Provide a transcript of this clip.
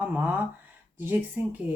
Ama diyeceksin ki.